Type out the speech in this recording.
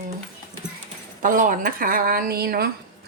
ตลอดนะคะร้านนี้เนาะ